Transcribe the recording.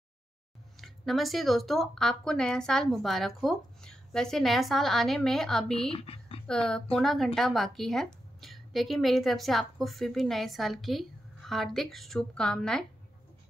नमस्ते दोस्तों, आपको नया साल मुबारक हो। वैसे नया साल आने में अभी पौना घंटा बाकी है, लेकिन मेरी तरफ से आपको फिर भी नए साल की हार्दिक शुभकामनाएं।